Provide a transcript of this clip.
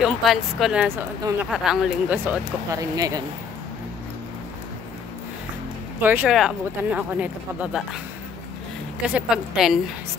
Yung pants ko na suot nung nakaraang linggo, suot ko pa rin ngayon. For sure, aabutan na ako nito pababa. Kasi pag 10,